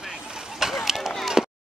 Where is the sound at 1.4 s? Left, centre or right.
Centre.